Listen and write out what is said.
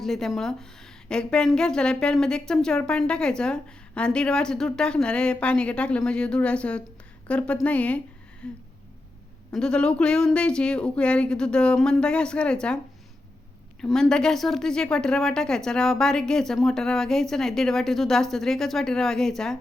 त्यामुळं एक पॅन घेतलेला आहे, पॅनमध्ये एक चमच्यावर पाणी टाकायचं आणि 1.5 वाटी दूध टाकणार आहे. पाणी टाकलं म्हणजे दूध असं करपत नाही आहे. दुधाला उकळी येऊन द्यायची. उकळी आली की दूध मंद गॅस करायचा. मंद गॅसवरतीच एक वाटी रवा टाकायचा. रवा बारीक घ्यायचा, मोठा रवा घ्यायचा नाही. 1.5 वाटी दूध असतं तर एकच वाटी रवा घ्यायचा.